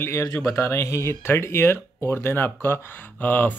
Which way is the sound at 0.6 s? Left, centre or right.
Left.